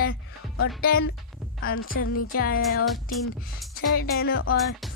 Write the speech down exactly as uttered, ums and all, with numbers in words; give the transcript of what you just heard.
और ten answer नीचे आया है और तीन टेन और।